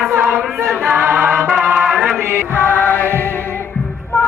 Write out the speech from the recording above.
สมสง่าบารมีไทย